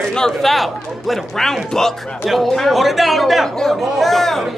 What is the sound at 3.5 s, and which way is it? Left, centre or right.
Speech, centre.